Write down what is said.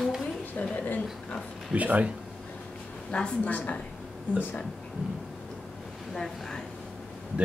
2 weeks like that, then after. Which eye? Last month. Eye. Inside. Left eye.